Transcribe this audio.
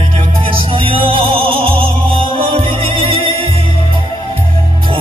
곁에서 영원히.